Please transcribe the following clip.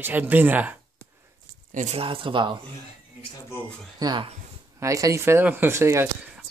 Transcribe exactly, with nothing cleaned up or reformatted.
We zijn binnen. In het verlaten gebouw. Ja, en ik sta boven. Ja. Maar ik ga niet verder. Zeker.